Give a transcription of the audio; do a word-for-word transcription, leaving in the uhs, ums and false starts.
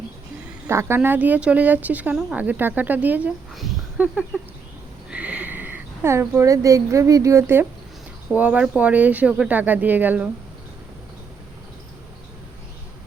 টাকা না দিয়ে চলে যাচ্ছিস কেন, আগে টাকাটা দিয়ে যা। তারপরে দেখবে ভিডিওতে ও আবার পরে এসে ওকে টাকা দিয়ে গেল।